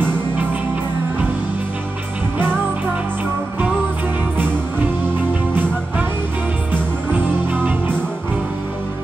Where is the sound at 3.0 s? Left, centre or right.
Right.